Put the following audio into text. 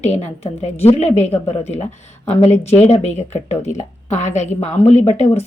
ಏನಂತಂದರೆ ಜಿರಳೆ ಬೇಗ ಬರೋದಿಲ್ಲ, ಆಮೇಲೆ ಜೇಡ ಬೇಗ ಕಟ್ಟೋದಿಲ್ಲ. ಹಾಗಾಗಿ ಮಾಮೂಲಿ ಬಟ್ಟೆ.